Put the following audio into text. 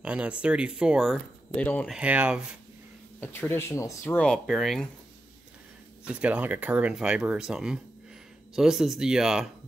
On a 34, they don't have a traditional throwout bearing. It's just got a hunk of carbon fiber or something. So this is the